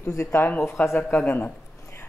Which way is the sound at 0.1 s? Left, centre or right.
Left.